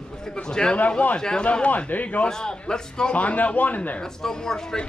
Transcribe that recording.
Throw that one. Throw that one. There you go. Let's throw Time that one in there. Let's throw more straight.